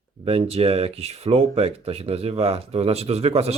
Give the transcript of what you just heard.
Będzie jakiś flowpack, to się nazywa, to znaczy to zwykła.